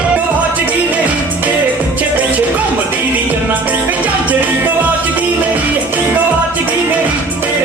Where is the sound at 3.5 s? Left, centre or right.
Right.